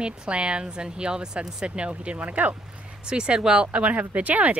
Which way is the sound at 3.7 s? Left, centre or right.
Right.